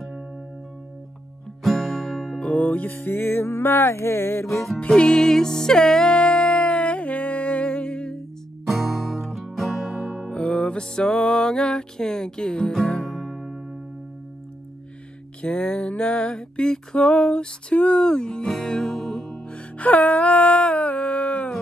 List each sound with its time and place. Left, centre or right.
1.6 s music: centre
2.4 s music: left
4.7 s music: centre
8.6 s music: centre
10.3 s music: left
12.9 s music: centre
15.4 s music: left
17.7 s music: left
18.0 s music: centre
19.4 s music: left